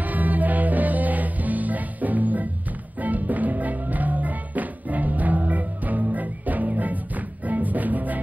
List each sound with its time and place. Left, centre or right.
0.0 s music: right